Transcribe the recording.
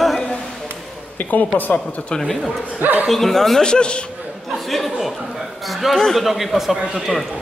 Tem como passar protetor em mim, não? Não, não, não consigo, pô. Preciso de uma ajuda de alguém passar protetor.